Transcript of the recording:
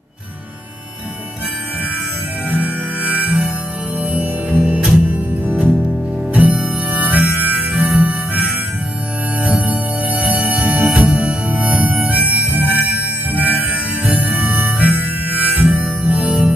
(no speech)